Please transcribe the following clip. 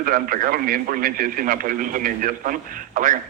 దాని ప్రకారం నేను కూడా చేసి నా పరిధిలో నేను చేస్తాను. అలాగే.